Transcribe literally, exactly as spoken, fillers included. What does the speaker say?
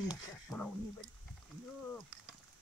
Мынау не бәле?